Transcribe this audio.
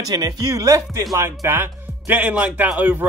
Imagine if you left it like that, getting like that over